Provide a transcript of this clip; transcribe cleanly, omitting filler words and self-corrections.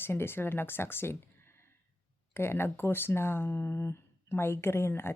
Hindi sila nag-succeed. Kaya nag-cause ng migraine at